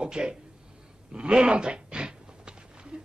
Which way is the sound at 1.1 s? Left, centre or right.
Right.